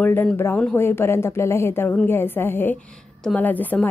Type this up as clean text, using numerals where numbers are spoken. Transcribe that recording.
Golden brown होईपर्यंत आपल्याला हे तळून घ्यायचं आहे. तुम्हाला जसं